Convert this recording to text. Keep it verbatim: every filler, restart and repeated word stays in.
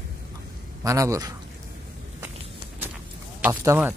Mana bir avtomat.